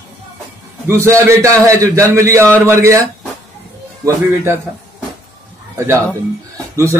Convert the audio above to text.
दूसरा बेटा है जो जन्म लिया और मर गया, वह भी बेटा था अजात। दूसरा।